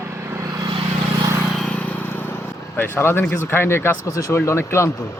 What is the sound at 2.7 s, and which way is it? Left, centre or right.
Speech, left.